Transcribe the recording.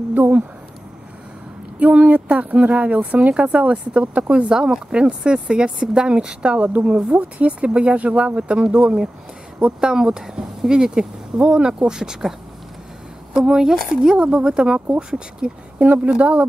Дом. И он мне так нравился. Мне казалось, это вот такой замок принцессы. Я всегда мечтала. Думаю, вот если бы я жила в этом доме. Вот там вот, видите, вон окошечко. Думаю, я сидела бы в этом окошечке и наблюдала.